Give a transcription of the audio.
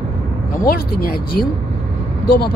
А может, и не один дома.